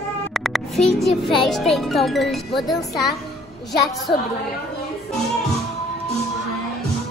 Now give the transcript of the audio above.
Fim de festa, então vou dançar Jaque Sobrinho.